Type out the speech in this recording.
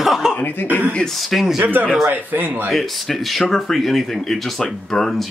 Anything, it stings you. You have to have the right thing, like sugar-free anything, it just like burns